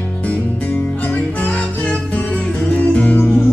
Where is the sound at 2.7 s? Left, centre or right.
Left.